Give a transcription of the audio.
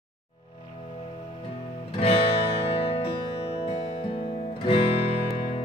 (no speech)